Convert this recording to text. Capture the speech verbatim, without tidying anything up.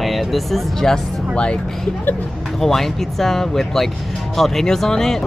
This is just like Hawaiian pizza with like jalapenos on it.